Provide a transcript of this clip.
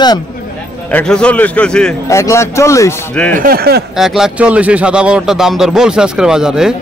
140 কইছি। 1,40,000? জি। 1,40,000 এই সাদা বড়টা দাম দর বলছে আজকের বাজারে।